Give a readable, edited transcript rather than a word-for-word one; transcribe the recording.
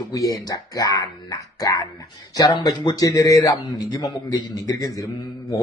Kuenda kana charamba chingotenderera munhingi mamo kunge chinhingirikenzi.